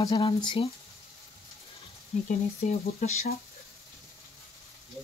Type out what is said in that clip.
বাজার আনছি, এখানে হচ্ছে ভুট্টার শাক।